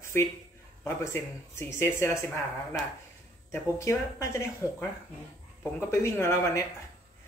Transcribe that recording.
ฟิต100%4เซตเซตละ15ครั้งได้ แต่ผมคิดว่าน่าจะได้6นะ ผมก็ไปวิ่งมาแล้ววันเนี้ย